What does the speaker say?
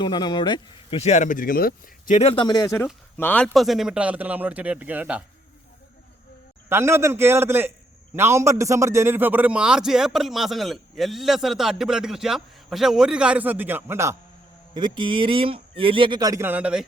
കൊണ്ടാണ് നമ്മളിവിടെ കൃഷി ആരംഭിച്ചിരിക്കുന്നത്. ചെടികൾ തമ്മിൽ ഏകദേശം ഒരു 40 സെൻറ്റിമീറ്റർ അകലത്തിലാണ് നമ്മളിവിടെ ചെടി ഇട്ടിരിക്കുന്നത് കേട്ടോ. തണ്ണിമത്തൻ കേരളത്തിലെ നവംബർ, ഡിസംബർ, ജനുവരി, ഫെബ്രുവരി, മാർച്ച്, ഏപ്രിൽ മാസങ്ങളിൽ എല്ലാ സ്ഥലത്തും അടിപൊളിയായിട്ട് കൃഷി ചെയ്യാം. പക്ഷേ ഒരു കാര്യം ശ്രദ്ധിക്കണം വേണ്ട, ഇത് കീരിയും എലിയൊക്കെ കടിക്കണം വേണ്ടതേ.